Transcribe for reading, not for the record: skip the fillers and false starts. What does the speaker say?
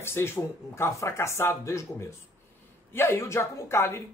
F6 foi um carro fracassado desde o começo. E aí o Giacomo Cagliari,